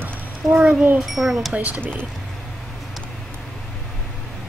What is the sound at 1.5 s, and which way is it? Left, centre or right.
Speech, right.